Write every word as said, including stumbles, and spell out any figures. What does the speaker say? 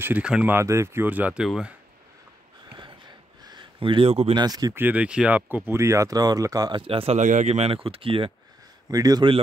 श्रीखंड महादेव की ओर जाते हुए। वीडियो को बिना स्किप किए देखिए, आपको पूरी यात्रा और ऐसा लगेगा कि मैंने खुद की है। वीडियो थोड़ी।